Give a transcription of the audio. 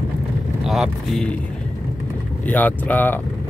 आपकी यात्रा।